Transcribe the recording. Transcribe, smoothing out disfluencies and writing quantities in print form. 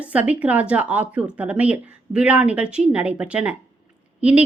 சபிக் ராஜா ஆகியோர் தலைமையில் விழா நிகழ்ச்சி நடைபெற்றன.